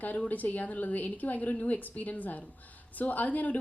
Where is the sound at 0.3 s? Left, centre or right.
Left.